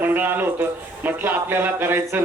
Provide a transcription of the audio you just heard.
मंडळ आलं होतं, म्हटलं आपल्याला करायचं.